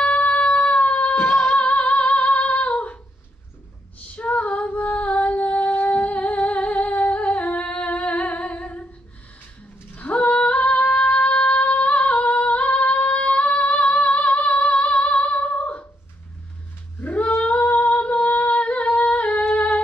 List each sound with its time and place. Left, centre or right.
0.0 s a sound: left
1.1 s singing: centre
1.8 s singing: left
2.4 s female singing: left
4.1 s female singing: left
9.9 s female singing: left
17.0 s female singing: left
19.5 s a sound: left